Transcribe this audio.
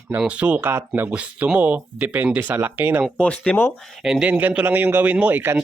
Ng sukat na gusto mo, depende sa laki ng poste mo. And then ganito lang yung gawin mo, ikan.